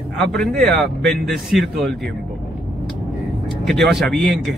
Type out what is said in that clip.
Aprende a bendecir todo el tiempo. Que te vaya bien, que